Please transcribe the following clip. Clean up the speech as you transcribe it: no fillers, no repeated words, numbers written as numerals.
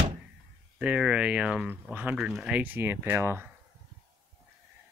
They're a 180 amp hour.